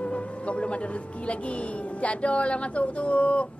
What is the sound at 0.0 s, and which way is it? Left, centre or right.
Music, left.